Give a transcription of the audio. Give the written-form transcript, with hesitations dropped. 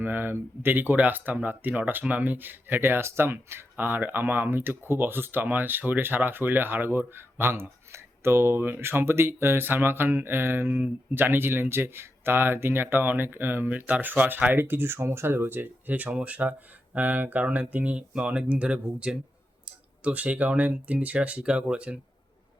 দেরি করে আসতাম, রাত্রি 9টার সময় আমি হেঁটে আসতাম। আর আমি তো খুব অসুস্থ, আমার শরীরে সারা শরীরে হাড়গোড় ভাঙা। তো সম্প্রতি সালমান খান জানিয়েছিলেন যে তিনি একটা অনেক তার শারীরিক কিছু সমস্যা রয়েছে, সেই সমস্যা কারণে তিনি অনেক দিন ধরে ভুগছেন। তো সেই কারণে তিনি সেটা স্বীকার করেছেন।